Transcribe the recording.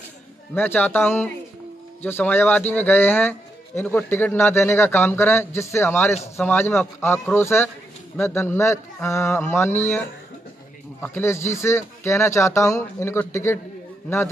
मैं चाहता हूं जो समाजवादी में गए हैं इनको टिकट ना देने का काम करें, जिससे हमारे समाज में आक्रोश है। मैं माननीय अखिलेश जी से कहना चाहता हूं इनको टिकट ना।